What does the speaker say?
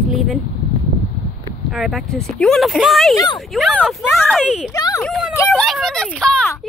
Leaving. All right, back to the You want to fight? No, You want to fight? No, You want to Get away from this car!